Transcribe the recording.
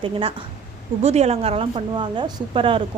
பார்த்திங்கன்னா விபூதி அலங்காரம்லாம் பண்ணுவாங்க, சூப்பராக இருக்கும்.